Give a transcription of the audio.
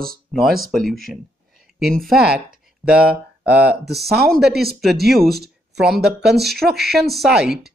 Noise pollution. In fact, the sound that is produced from the construction site